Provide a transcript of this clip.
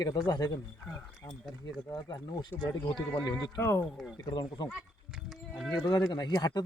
एकदा झालं का नाही आमदार, हे एकदा झालं ना, 100% होते, तुम्हाला लिहून देतो. हो हो. तिकडे जाऊन सांगतो. आणि एकदा झालं का नाही, ही हटत.